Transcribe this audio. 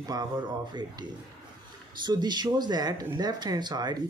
Power of 18. So this shows that left hand side.